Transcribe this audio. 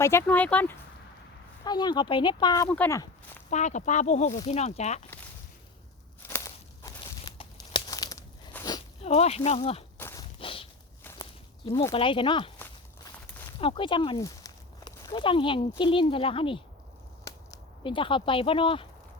ไปจักหน่อยก่อน พาย่างเข้าไปในป่ามันก่อนน่ะ ป่ากับป่าบ่ฮกดอกพี่น้องจ๋า โอ้ย น้องเอ้ย ขี้มูกอะไรแท้เนาะ เอา คือจั่งแห้งกินลิ้นแท้ละฮะนี่ เป็นตาเข้าไปบ่เนาะ